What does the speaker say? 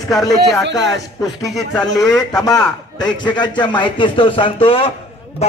कारलेचे आकाश. कुस्ती जी चालली आहे, थांबा, प्रेक्षकांच्या माहितीस्तव सांगतो.